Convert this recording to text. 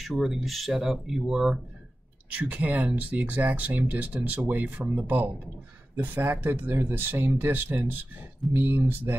Sure that you set up your two cans the exact same distance away from the bulb. The fact that they're the same distance means that